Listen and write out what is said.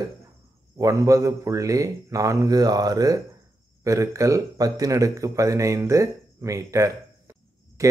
9.46 பெருக்கல் 10⁻¹৫ மீட்டர்.